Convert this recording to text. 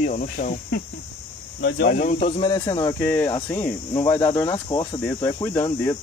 Ó, no chão. Mas eu não tô desmerecendo, não, é porque assim, não vai dar dor nas costas dele, tô é cuidando dele.